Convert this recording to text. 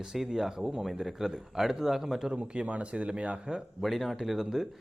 செய்தியாகவும் அமைந்திருக்கிறது. அடுத்ததாக மற்றொரு முக்கியமான செய்தியிலுமையாக வெளிநாட்டிலிருந்து